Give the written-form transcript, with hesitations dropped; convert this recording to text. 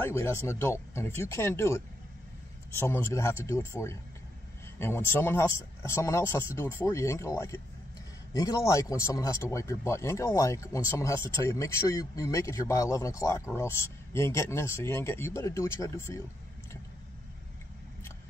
Evaluate as an adult. And if you can't do it, someone's going to have to do it for you. And when someone else has to do it for you, you ain't going to like it. You ain't going to like when someone has to wipe your butt. You ain't going to like when someone has to tell you, make sure you make it here by 11 o'clock or else you ain't getting this or you ain't getting... You better do what you got to do for you. Okay.